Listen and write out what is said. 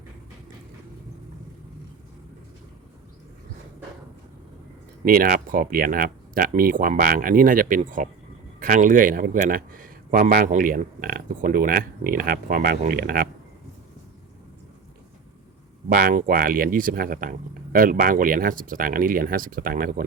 นี่นะครับขอบเหรียญนะครับ จะมีความบาง อันนี้น่าจะเป็นขอบข้างเลื่อยนะเพื่อนๆนะ ความบางของเหรียญทุกคนดูนะนี่นะครับ ความบางของเหรียญนะครับ บางกว่าเหรียญ25 สตางค์บางกว่าเหรียญ50 สตางค์อันนี้เหรียญ50 สตางค์นะทุกคน